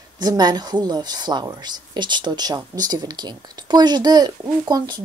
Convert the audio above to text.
The Man Who Loved Flowers. Estes todos são do Stephen King. Depois de um conto.